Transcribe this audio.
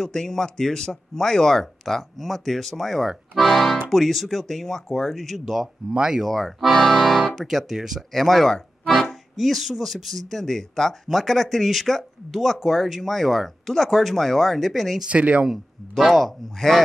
Eu tenho uma terça maior, tá? Uma terça maior. Por isso que eu tenho um acorde de dó maior, porque a terça é maior. Isso você precisa entender, tá? Uma característica do acorde maior. Todo acorde maior, independente se ele é um dó, um ré,